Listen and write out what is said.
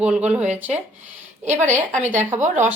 গোল গোল হয়েছে। এবারে আমি দেখাবো রস।